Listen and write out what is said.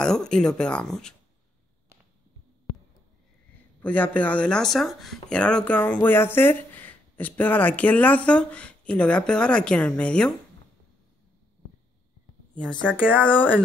Y lo pegamos. Pues ya he pegado el asa y ahora lo que voy a hacer es pegar aquí el lazo y lo voy a pegar aquí en el medio. Ya se ha quedado el